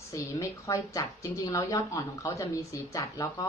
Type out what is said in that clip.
สีไม่ค่อยจัด จริงๆแล้วยอดอ่อนของเขาจะมีสีจัดแล้วก็